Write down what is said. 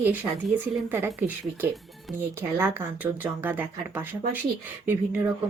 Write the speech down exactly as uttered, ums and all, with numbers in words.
সাজিয়েছিলেন তারা কৃষ্বিকে নিয়ে খেলা, কাঞ্চনজঙ্ঘা দেখার পাশাপাশি বিভিন্ন রকম।